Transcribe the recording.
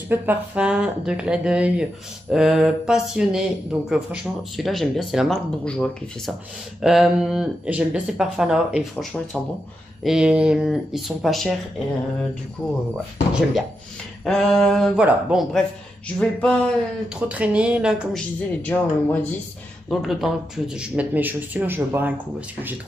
Petit peu de parfum, de clin d'œil, passionné. Donc franchement, celui-là j'aime bien, c'est la marque Bourjois qui fait ça. J'aime bien ces parfums-là et franchement ils sont bons. Et ils sont pas chers et du coup, ouais, j'aime bien. Voilà, bon bref, je vais pas trop traîner. Là, comme je disais, il est déjà moins 10. Donc le temps que je mette mes chaussures, je vais boire un coup parce que j'ai trop.